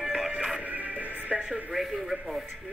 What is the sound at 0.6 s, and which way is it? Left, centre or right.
Music, right.